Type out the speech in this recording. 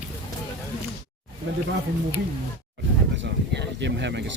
Men det er bare på mobilen. Altså igennem her, man kan.